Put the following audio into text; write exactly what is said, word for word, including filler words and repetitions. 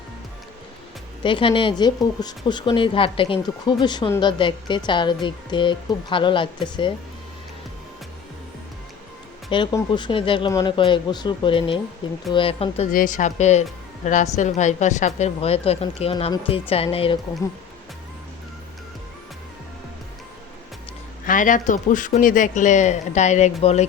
তো এখানে যে পুষ্করিণীর ঘাটটা কিন্তু খুবই সুন্দর দেখতে, চারিদিক দিয়ে খুব ভালো লাগতেছে। এরকম পুষ্করিণী দেখলে মনে করে গোসল করে নিই, কিন্তু এখন তো যে সাপের রাসেল ভাইপার সাপের ভয়ে তো এখন কেউ নামতেই চায় না এরকম। হায়রা তো পুষ্করিণী দেখলে ডাইরেক্ট বলে।